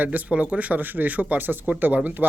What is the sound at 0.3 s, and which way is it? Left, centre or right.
Speech, right.